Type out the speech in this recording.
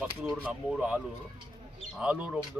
ಪಕ್ಕದೂರು ನಮ್ಮೂರು ಆಲೂರು. ಆಲೂರು ಒಂದು.